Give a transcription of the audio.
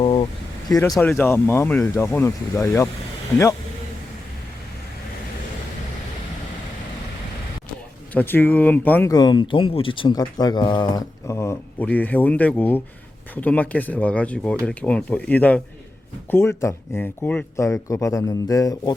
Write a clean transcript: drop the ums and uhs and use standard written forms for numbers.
기회를 살리자, 마음을 열자, 혼을 키우자. 얍. 안녕. 자, 지금 방금 동부지청 갔다가 우리 해운대구 푸드마켓에 와가지고 이렇게 오늘 또 이달 9월달, 예, 9월달 거 받았는데 옷.